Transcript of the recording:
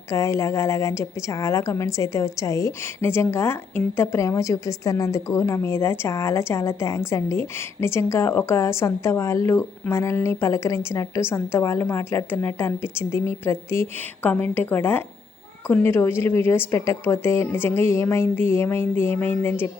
ఇలాగా అలాగా అని చెప్పి చాలా కమెంట్స్ అయితే వచ్చాయి. నిజంగా ఇంత ప్రేమ చూపిస్తున్నందుకు నా మీద చాలా చాలా thanks అండి. నిజంగా ఒక సొంత వాళ్ళు మనల్ని పలకరించినట్టు, సొంత వాళ్ళు మాట్లాడుతున్నట్టు అనిపించింది మీ ప్రతి కామెంట్ కూడా. కొన్ని రోజులు వీడియోస్ పెట్టకపోతే నిజంగా ఏమైంది ఏమైంది ఏమైంది అని చెప్పి.